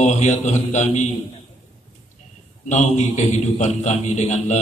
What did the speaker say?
Ya Tuhan kami, naungi kehidupan kami dengan la.